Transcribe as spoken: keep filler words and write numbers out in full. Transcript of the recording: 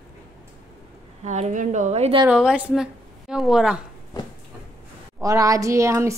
Hairband होगा इधर होगा इसमें, वो रहा। और आज ये हम।